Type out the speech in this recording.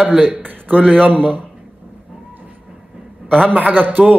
قبلك كل يما، اهم حاجة الطول.